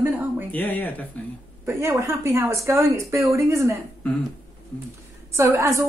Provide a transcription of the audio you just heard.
Minute, aren't we? Yeah, definitely. But yeah, we're happy how it's going. It's building, isn't it? So as